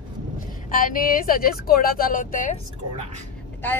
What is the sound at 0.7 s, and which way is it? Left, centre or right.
Speech, left.